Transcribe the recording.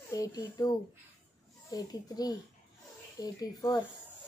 82, 83, 84.